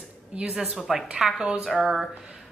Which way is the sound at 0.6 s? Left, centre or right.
Centre.